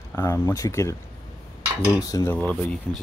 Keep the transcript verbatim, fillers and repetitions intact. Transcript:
Um, once you get it loosened a little bit, you can just